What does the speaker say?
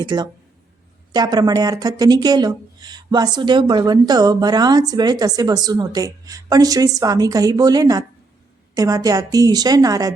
त्याप्रमाणे अर्थात त्यांनी केलं. वासुदेव बळवंत बराच वेळ तसे बसून होते, पण श्री स्वामी काही बोलेनात. तेव्हा ते अतिशय नाराज.